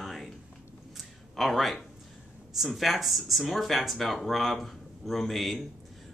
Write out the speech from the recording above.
All right, some more facts about Rob Romaine.